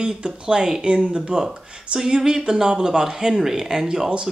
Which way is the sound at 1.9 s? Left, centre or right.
Right.